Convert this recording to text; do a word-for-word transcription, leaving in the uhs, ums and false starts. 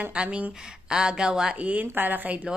Ang aming uh, gawain para kay Lord.